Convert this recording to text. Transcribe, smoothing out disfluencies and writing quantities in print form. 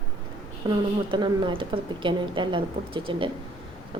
അപ്പോൾ നമ്മുടെ മുട്ട നന്നായിട്ട് പതപ്പിക്കാനായിട്ട് എല്ലാവരും പൊട്ടിച്ചിട്ടുണ്ട്.